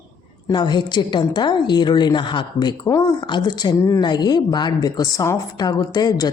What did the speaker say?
ನಾವು ಹೆಚ್ಚಿಟ್ಟಂಥ ಈರುಳ್ಳಿನ ಹಾಕಬೇಕು. ಅದು ಚೆನ್ನಾಗಿ ಬಾಡಬೇಕು, ಸಾಫ್ಟ್ ಆಗುತ್ತೆ.